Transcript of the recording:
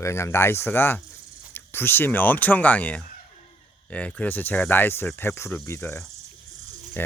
왜냐면 나이스가 불심이 엄청 강해요. 예, 그래서 제가 나이스를 100% 믿어요. 예.